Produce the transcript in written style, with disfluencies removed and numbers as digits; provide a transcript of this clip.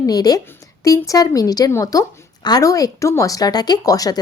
নেড়ে 3-4 মিনিটের মতো আরও একটু মশলাটাকে কষাতে।